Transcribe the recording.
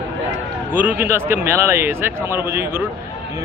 গরুর কিন্তু আজকে মেলা লাগিয়েছে, খামার উপযোগী গরুর।